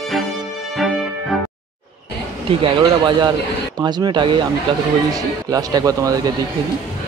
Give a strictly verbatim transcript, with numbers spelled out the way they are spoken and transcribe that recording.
ঠিক এগারোটা বাজার পাঁচ মিনিট আগে আমি ক্লাসে ঢুকে গেছি। ক্লাসটা একবার তোমাদেরকে দেখিয়ে দিই।